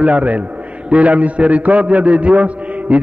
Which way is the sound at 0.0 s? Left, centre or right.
Right.